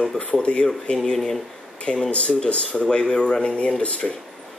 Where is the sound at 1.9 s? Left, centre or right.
Left.